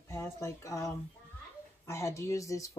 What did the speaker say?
Past, like I had used this for.